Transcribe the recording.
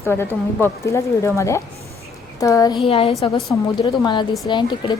आता तुम्ही बघतीलच व्हिडिओमध्ये. तर हे आहे सगळं समुद्र तुम्हाला दिसलं आणि तिकडे.